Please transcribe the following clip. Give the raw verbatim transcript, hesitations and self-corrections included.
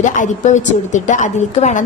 ഒരു അരിപ്പ വെച്ച് കൊടുത്തിട്ട് അതിലേക്ക് വേണം.